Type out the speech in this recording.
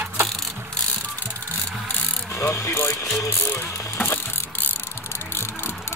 Dusty likes little boys.